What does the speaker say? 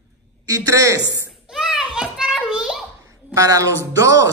Y tres. ¿Es para mí? Para los dos.